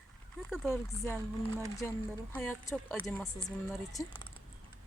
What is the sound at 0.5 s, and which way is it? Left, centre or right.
Speech, centre.